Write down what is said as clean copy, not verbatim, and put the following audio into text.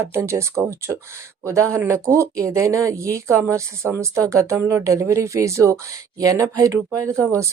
అర్థం చేసుకోవచ్చు. ఉదాహరణకు ఏదైనా ఈ కామర్స్ సంస్థ గతంలో డెలివరీ ఫీజు 80 రూపాయలుగా వసూలు.